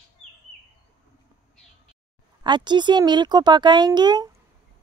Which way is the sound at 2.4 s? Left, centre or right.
Centre.